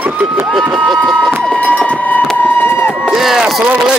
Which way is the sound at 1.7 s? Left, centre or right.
Left.